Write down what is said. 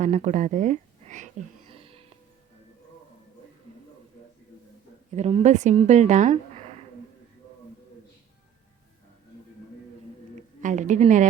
பண்ணக்கூடாது. இது ரொம்ப சிம்பிள் தான். ஆல்ரெடி இது நிறையா.